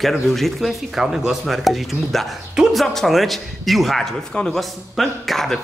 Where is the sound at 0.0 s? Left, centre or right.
Centre.